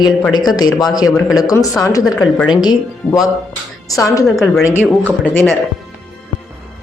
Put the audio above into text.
படிக்க தேர்வாகியவர்களுக்கும் சான்றிதழ்கள் வழங்கி ஊக்கப்படுத்தினர்.